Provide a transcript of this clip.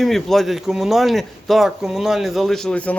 Сім'ї платять комунальні. Так, комунальні залишилися.